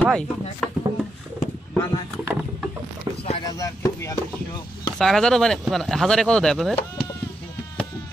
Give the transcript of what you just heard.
ভাই? 4000 কেউ 4200। 4000 মানে হাজারে কত দেয় আপনাদের?